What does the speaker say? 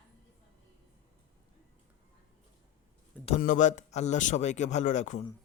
ধন্যবাদ, আল্লাহ সবাইকে ভালো রাখুন।